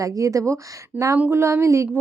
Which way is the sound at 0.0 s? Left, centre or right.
Right.